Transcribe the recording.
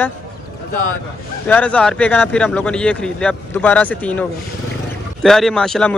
तो यार 1000 रुपये का ना फिर हम लोगों ने ये ख़रीद लिया, दोबारा से 3 हो गए। तो यार ये माशाल्लाह।